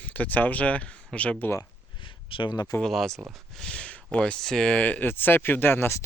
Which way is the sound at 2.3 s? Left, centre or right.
Left.